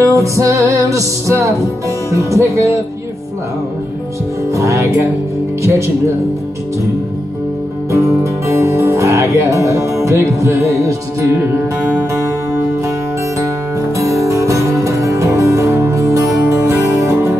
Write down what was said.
No time to stop and pick up your flowers. I got catching up to do. I got big things to do.